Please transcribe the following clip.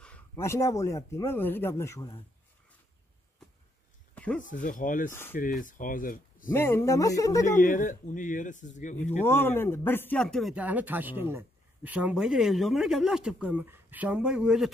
Mana shunaqa bo'lyapti deyman, o'zi gaplashaveradi. Shu. Sizni xolis fikringiz hozir. Men indamas. Uni yeri sizga o'tib Yo'q, menda bir sent deb aytadi, ana Toshkentdan. Husanboyni revizor bilan gaplashtirib qo'yaman. Husanboy o'zi.